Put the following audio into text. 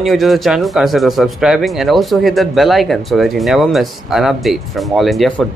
New to the channel, consider subscribing and also hit that bell icon so that you never miss an update from All India Football.